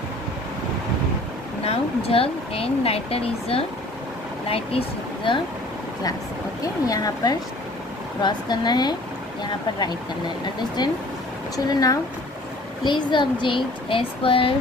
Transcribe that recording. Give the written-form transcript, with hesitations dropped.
Now jug and lighter is the light is the glass. Okay, यहाँ पर cross करना है, यहाँ पर राइट करना है। अंडरस्टैंड? चलो now place the object as per.